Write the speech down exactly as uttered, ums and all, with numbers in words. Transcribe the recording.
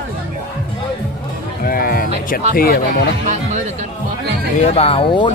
អេអ្នកចិត្តភីបងប្អូនណា បើមើលទៅគាត់បោះ វាបាទអូ។